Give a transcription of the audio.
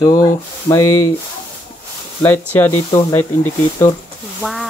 So may light siya dito, light indicator. Wow.